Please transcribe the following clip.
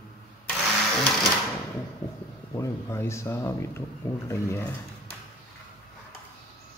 अरे भाई साहब ये तो उड़ रही है।